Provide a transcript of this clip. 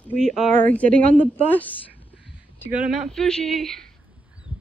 We are getting on the bus to go to Mount Fuji.